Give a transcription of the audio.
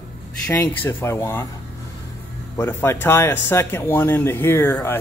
shanks if I want. But if I tie a second one into here, I